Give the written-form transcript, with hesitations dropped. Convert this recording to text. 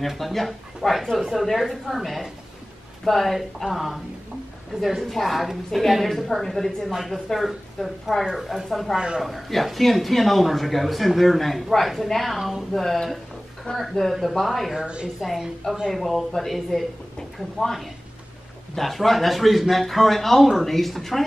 Everything, yeah. Right, so there's a permit, but, cause there's a tag, and you say, yeah, there's a permit, but it's in like some prior owner. Yeah, 10 owners ago, it's in their name. Right, so now the buyer is saying, okay, well, but is it compliant? That's right, that's the reason that current owner needs to transfer.